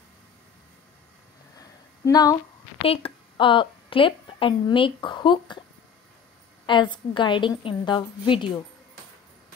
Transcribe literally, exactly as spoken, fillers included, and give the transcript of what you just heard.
Now take a clip and make hook as guiding in the video.